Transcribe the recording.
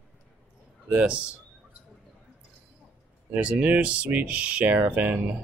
This. There's a new sweet Sheriff in.